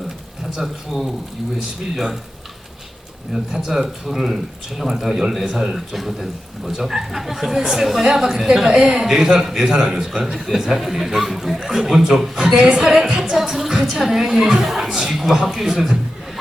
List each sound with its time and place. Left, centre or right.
0.5 s speech: centre
3.3 s speech: centre
13.1 s music: right
13.3 s music: centre
14.1 s speech: centre